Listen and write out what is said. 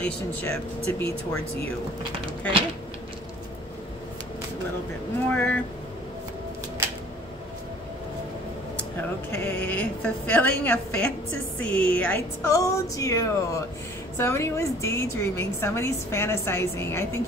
Relationship to be towards you. Okay, a little bit more. Okay, fulfilling a fantasy. I told you. Somebody was daydreaming. Somebody's fantasizing. I think